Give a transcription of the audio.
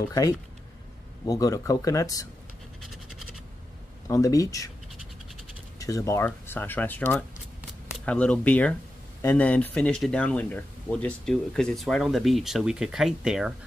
Kite. We'll go to Coconuts on the beach, which is a bar slash restaurant. Have a little beer, and then finish the downwinder. We'll just do it because it's right on the beach, so we could kite there.